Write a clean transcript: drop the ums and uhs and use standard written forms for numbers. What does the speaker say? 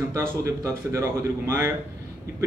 Sou o deputado federal Rodrigo Maia e